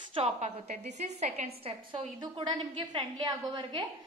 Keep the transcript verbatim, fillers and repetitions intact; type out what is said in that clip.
Stop ಆಗುತ್ತೆ. This is second step. So ಇದು ಕೂಡ ನಿಮಗೆ ಫ್ರೆಂಡ್ಲಿ ಆಗೋವರೆಗೆ.